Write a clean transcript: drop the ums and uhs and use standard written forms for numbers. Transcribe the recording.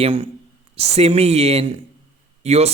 Semeion.